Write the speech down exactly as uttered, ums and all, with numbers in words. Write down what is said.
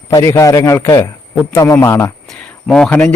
പരിഹാരങ്ങൾക്ക് ഉത്തമമാണ്. മോഹനം.